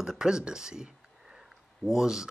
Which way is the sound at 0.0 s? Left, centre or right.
Centre.